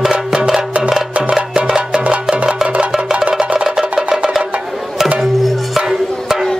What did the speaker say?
(no speech)